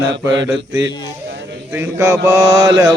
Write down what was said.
പെടുത്തി കപാല.